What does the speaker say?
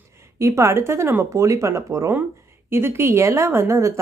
இப்போ அடுத்தது நம்ம போலி பண்ண போகிறோம். இதுக்கு இலை வந்து அந்த